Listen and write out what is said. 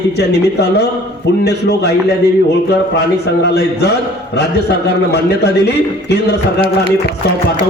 च्या निमित्तानं पुण्यश्लोक अहिल्यादेवी होळकर प्राणी संग्रहालय जत राज्य सरकारनं मान्यता दिली. केंद्र सरकारला आम्ही प्रस्ताव पाठवला.